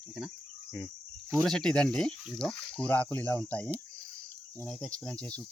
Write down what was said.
ఓకేనా? కూర చెట్టు ఇదండి. ఇదిగో కూర ఆకులు ఇలా ఉంటాయి. నేనైతే ఎక్స్ప్లెయిన్ చేసి.